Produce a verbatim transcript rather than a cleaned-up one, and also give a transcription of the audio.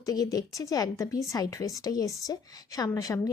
গিয়ে দেখছি যে একদমই সাইড ফেসটাই এসছে, সামনাসামনি।